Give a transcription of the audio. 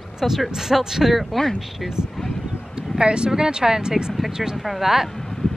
Seltzer orange juice. All right, so we're gonna try and take some pictures in front of that.